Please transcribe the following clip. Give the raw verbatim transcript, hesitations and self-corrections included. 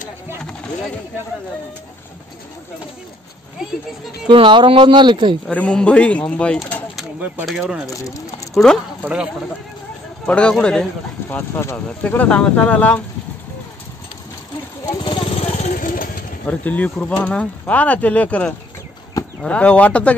कुठून औरंगाबाद आले काही? अरे मुंबई. मुंबई. मुंबई पडग्यावरून आले ते. कुठून? पडघा पडघा. पडघा कुठे ते? पाच पाच हजार तिकडे थांबा, चला लांब. अरे ते लेकरू पहा ना. पहा ना ते लेकर. अरे काय वाटत.